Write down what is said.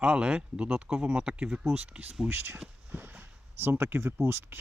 Ale dodatkowo ma takie wypustki, spójrzcie. Są takie wypustki.